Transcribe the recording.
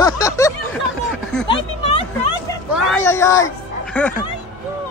Vai me matar, Ai, ai, ai.